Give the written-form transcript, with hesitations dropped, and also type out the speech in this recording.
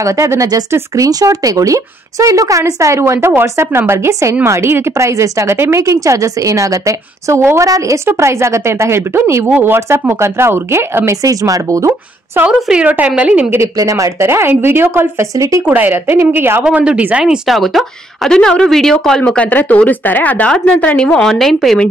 ಆಗುತ್ತೆ. ಅದನ್ನ just screen shot ತಗೊಳ್ಳಿ. ಸೊ ಇಲ್ಲೂ ಕಾಣಿಸ್ತಾ ಇರುವಂತ ವಾಟ್ಸ್ಆಪ್ ನಂಬರ್ಗೆ ಸೆಂಡ್ ಮಾಡಿ. ಇದಕ್ಕೆ ಪ್ರೈಸ್ ಎಷ್ಟಾಗುತ್ತೆ, ಮೇಕಿಂಗ್ ಚಾರ್ಜಸ್ ಏನಾಗುತ್ತೆ, so over all ಎಷ್ಟು ಪ್ರೈಸ್ ಆಗುತ್ತೆ ಅಂತ ಹೇಳ್ಬಿಟ್ಟು ನೀವು ವಾಟ್ಸ್ಆಪ್ ಮುಖಾಂತರ ಅವ್ರಿಗೆ ಮೆಸೇಜ್ ಮಾಡಬಹುದು. ಸೊ ಅವರು ಫ್ರೀ ಇರೋ ಟೈಮ್ ನಲ್ಲಿ ನಿಮ್ಗೆ ರಿಪ್ಲೈನ ಮಾಡ್ತಾರೆ. And video call facility ಕೂಡ ಇರುತ್ತೆ. ನಿಮ್ಗೆ ಯಾವ ಒಂದು ಡಿಸೈನ್ ಇಷ್ಟ ಆಗುತ್ತೋ ಅದನ್ನ ಅವರು ವಿಡಿಯೋ ಕಾಲ್ ಮುಖಾಂತರ ತೋರಿಸ್ತಾರೆ. ಅದಾದ ನಂತರ ನೀವು ಆನ್ಲೈನ್ ಪೇಮೆಂಟ್.